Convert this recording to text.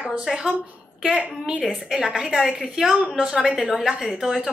Aconsejo que mires en la cajita de descripción no solamente los enlaces de todos estos